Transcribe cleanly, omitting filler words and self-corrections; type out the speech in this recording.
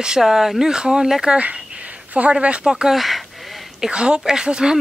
Dus nu gewoon lekker verharde weg pakken. Ik hoop echt dat mijn